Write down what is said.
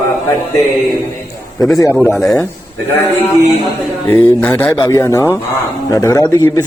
ပတ္တေ။ ဘယ်ပစ္စယ ဗုဒ္ဓလဲ။ တဂရတိခိ။ အေး နိုင်တိုင်းပါဗျာနော်။ တဂရတိခိ ပစ္စ